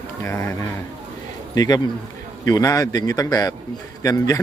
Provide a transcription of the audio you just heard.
นะนี่ก็ อยู่หน้าอย่างนี้ตั้งแต่ยัน